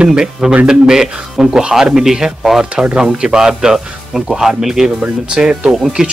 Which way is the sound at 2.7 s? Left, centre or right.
Right.